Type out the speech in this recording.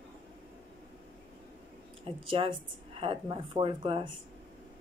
I just had my fourth glass.